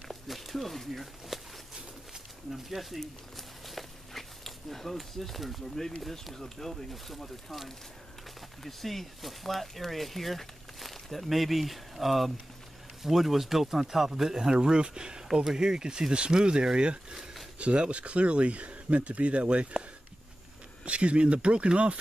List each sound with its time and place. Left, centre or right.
0.1 s speech: centre
2.5 s speech: centre; by 19.8 s right
20.8 s speech: right